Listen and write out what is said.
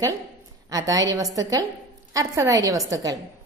അതാര്യ വസ്തുക്കൾ, അർദ്ധതാര്യ വസ്തുക്കൾ.